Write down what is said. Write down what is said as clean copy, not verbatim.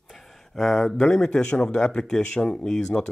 The limitation of the application is not a